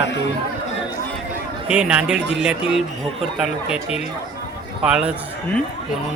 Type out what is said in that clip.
हे नांदेड जिल्ह्यातील भोकर तालुक्यातील पाळज म्हणून.